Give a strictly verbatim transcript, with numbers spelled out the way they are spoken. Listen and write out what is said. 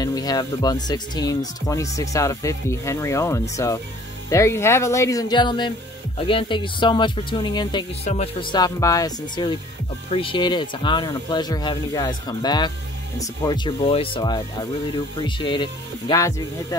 And we have the Button sixteens, twenty-six out of fifty, Henry Owens. So there you have it, ladies and gentlemen. Again, thank you so much for tuning in. Thank you so much for stopping by. I sincerely appreciate it. It's an honor and a pleasure having you guys come back and support your boys. So I, I really do appreciate it. And guys, if you can hit that